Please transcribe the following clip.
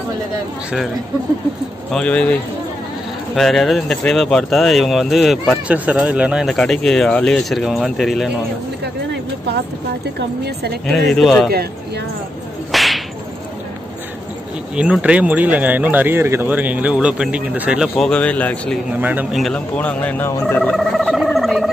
சரி, ஓகே, வை வை. வேறு யாராவது இந்த ட்ரேவை பார்த்தா இவங்க வந்து பர்ச்சேசரா இல்லைன்னா இந்த கடைக்கு ஆளே வச்சுருக்கவங்களான்னு தெரியலன்னு. உங்களுக்காக தான் நான் இவ்வளோ பார்த்து பார்த்து கம்மியாக செலக்ட். என்னது இதுவா? இன்னும் ட்ரே முடியலங்க, இன்னும் நிறைய இருக்குது. பாருங்க, எங்களே இவ்வளோ பெண்டிங். இந்த சைடில் போகவே இல்லை. ஆக்சுவலி எங்கள் மேடம் இங்கெல்லாம் போனாங்கன்னா என்ன ஆகும்னு தெரியல.